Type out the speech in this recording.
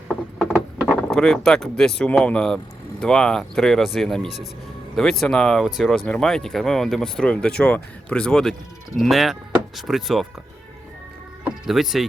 Так десь умовно 2-3 рази на місяць. Дивіться на оцей розмір маятника, ми вам демонструємо, до чого призводить не шприцовка. Дивіться,